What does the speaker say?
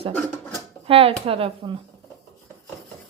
Her tarafını.